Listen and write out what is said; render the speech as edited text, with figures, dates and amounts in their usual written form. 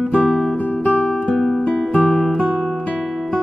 (no speech)